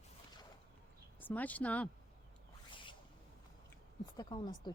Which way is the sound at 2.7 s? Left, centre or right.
Left.